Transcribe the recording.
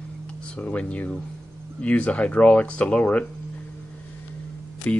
So when you use the hydraulics to lower it, these